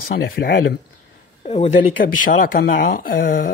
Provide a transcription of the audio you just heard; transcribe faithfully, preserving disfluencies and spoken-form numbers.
المصانع في العالم، وذلك بالشراكة مع.